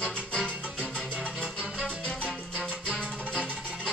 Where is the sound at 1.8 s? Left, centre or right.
Left.